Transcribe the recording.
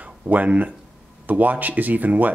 When the watch is even wet.